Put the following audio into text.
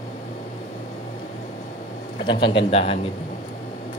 At ang kagandahan nito.